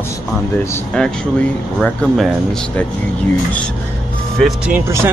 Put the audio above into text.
On this actually recommends that you use 15%